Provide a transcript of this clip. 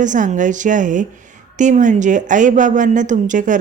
सांगायची आहे, ती म्हणजे आईबाबांना तुमचे.